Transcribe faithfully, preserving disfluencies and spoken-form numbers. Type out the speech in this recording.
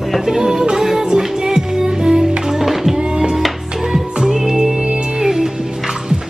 Yeah, I think I'm gonna do purple.